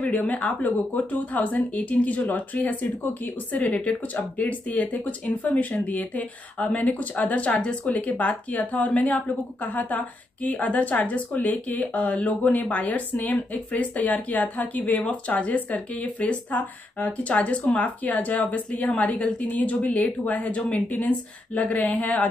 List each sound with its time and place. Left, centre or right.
0.1 s speech: left